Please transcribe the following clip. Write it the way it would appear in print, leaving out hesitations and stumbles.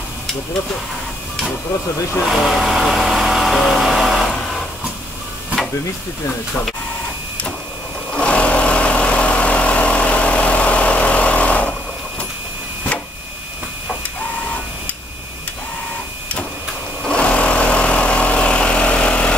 Въпросът беше да обемистите неща.